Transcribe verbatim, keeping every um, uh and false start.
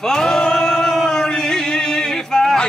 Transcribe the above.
For if I